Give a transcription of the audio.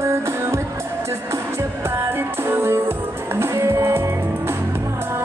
Do it, just put your body to it. Yeah.